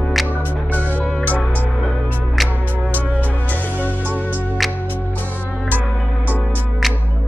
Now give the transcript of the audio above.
(no speech)